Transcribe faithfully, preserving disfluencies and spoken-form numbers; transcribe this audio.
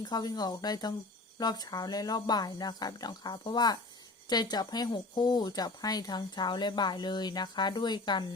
เข้าวิ่งออกได้ทั้งรอบเช้าและรอบบ่ายนะคะพี่น้องคะเพราะว่าใจจับให้หกคู่จับให้ทั้งเช้าและบ่ายเลยนะคะ ด้วยกัน